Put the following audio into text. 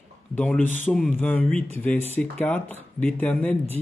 Dans le psaume 28, verset 4, l'Éternel dit: